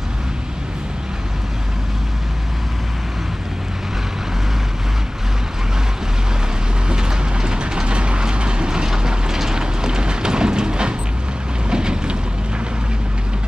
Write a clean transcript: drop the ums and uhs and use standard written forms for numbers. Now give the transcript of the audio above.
(no speech)